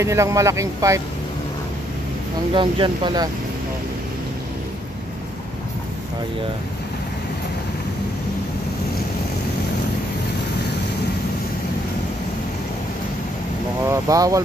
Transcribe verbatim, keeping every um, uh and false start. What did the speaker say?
Nilang malaking pipe hanggang dyan pala. Oh. Ayan. Mga bawal.